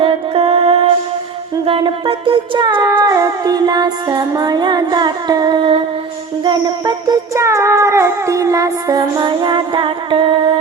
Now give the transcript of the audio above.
गणपतीच्या आरतीला समया दाट, गणपतीच्या आरतीला समया दाट.